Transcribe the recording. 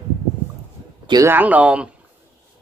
Chữ Hán Nôm.